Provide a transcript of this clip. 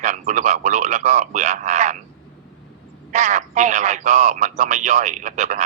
กันหรือเปล่าไม่รู้แล้วก็เบื่ออาหาร นะครับกินอะไรก็มันก็ไม่ย่อยและเกิดปัญหา